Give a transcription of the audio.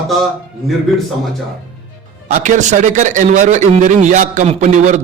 आता निर्भीड समाचार. अखेर सडेकर एन्व्हायरो इंजिनिअरिंग या कंपनीवर.